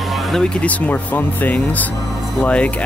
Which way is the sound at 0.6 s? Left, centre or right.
Left.